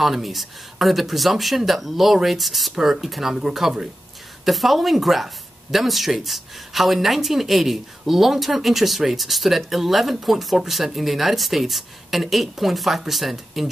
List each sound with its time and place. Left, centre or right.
0.0 s speech: centre